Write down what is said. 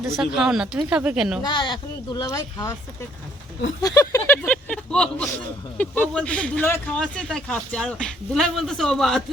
দোসা খাও না, তুমি খাবে কেন? না, এখন দুলাভাই খাওয়াচ্ছে তাই খাচ্ছি। ও বলতেছে দুলাভাই খাওয়াচ্ছে তাই খাচ্ছে, আর দুলাভাই বলতেছে ও বাদ।